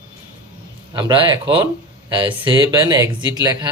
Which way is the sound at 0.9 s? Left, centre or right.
Centre.